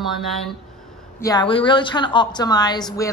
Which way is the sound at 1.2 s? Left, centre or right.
Centre.